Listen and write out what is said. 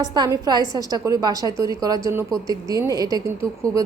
নাস্তা আমি প্রায় চেষ্টা করি বাসায় তৈরি করার জন্য প্রত্যেক দিন। এটা কিন্তু খুবই